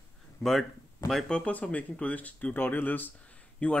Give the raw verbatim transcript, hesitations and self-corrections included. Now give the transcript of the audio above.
But my purpose of making today's tutorial is you